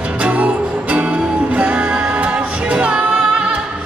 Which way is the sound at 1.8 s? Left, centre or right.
Right.